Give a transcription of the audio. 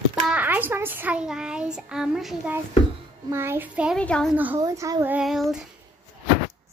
But I just wanted to tell you guys, I'm gonna show you guys my favorite dog in the whole entire world.